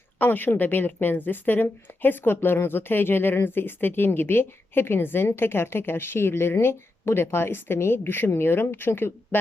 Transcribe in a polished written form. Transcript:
Ama şunu da belirtmenizi isterim. HES kodlarınızı, TC'lerinizi istediğim gibi hepinizin teker teker şiirlerini bu defa istemeyi düşünmüyorum. Çünkü ben